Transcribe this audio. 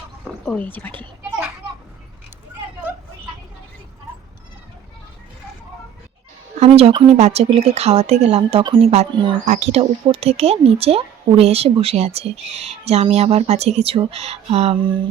ওই যে পাখি। আমি যখনই বাচ্চাগুলোকে খাওয়াতে গেলাম তখনই পাখিটা উপর থেকে নিচে উড়ে এসে বসে আছে। যে আমি আবার পাছে কিছু।